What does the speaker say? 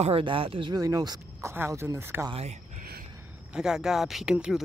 Heard that. There's really no clouds in the sky. I got God peeking through the